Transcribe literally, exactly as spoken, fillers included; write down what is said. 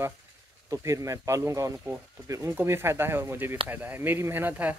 तो फिर मैं पालूँगा उनको, तो फिर उनको भी फ़ायदा है और मुझे भी फ़ायदा है। मेरी मेहनत है।